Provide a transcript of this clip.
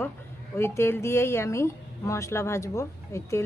ওই তেল দিয়েই আমি মশলা ভাজবো। এই তেল।